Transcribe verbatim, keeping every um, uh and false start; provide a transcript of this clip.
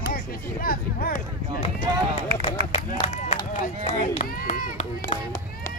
All right.